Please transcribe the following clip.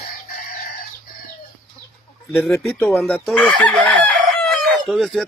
Les repito, banda, todo esto ya.